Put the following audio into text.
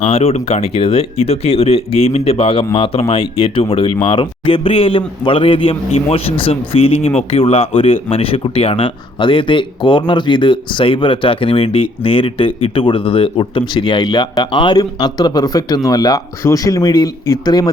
ആരോടും കാണിക്കരുത്. ഇതൊക്കെ ഒരു ഗെയിമിന്റെ ഭാഗം മാത്രമായി ഏറ്റവും ഒടുവിൽ മാറും. ഗബ്രിയേലും വളരെയധികം ഇമോഷൻസും ഫീലിങ്ങും ഒക്കെയുള്ള ഒരു മനുഷ്യക്കുട്ടിയാണ്. അദ്ദേഹത്തെ കോർണർ ചെയ്ത് സൈബർ അറ്റാക്കിന് വേണ്ടി നേരിട്ട് ഇട്ടുകൊടുത്തത് ഒട്ടും ശരിയായില്ല. ആരും അത്ര പെർഫെക്റ്റ് ഒന്നുമല്ല. സോഷ്യൽ മീഡിയയിൽ ഇത്രയും.